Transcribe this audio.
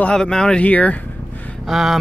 I'll have it mounted here.